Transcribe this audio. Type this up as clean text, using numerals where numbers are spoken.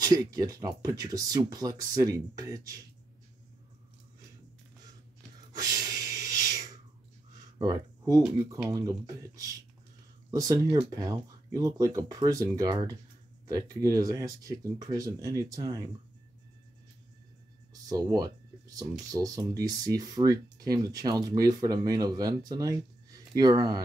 Kick it and I'll put you to Suplex City, bitch. Alright, who you calling a bitch? Listen here, pal. You look like a prison guard that could get his ass kicked in prison anytime. So what? Some DC freak came to challenge me for the main event tonight? You're on.